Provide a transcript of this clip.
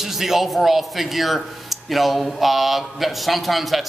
This is the overall figure. You know, that sometimes that's